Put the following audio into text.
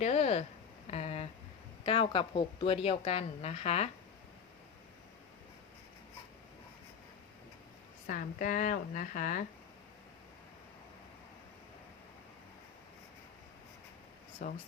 เด้อ9กับ6ตัวเดียวกันนะคะ39นะคะ